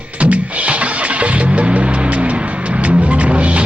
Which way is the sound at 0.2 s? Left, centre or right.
Right.